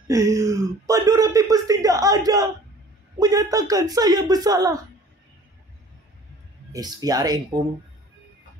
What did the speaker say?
Pandora Papers tidak ada menyatakan saya bersalah. SPRM pun.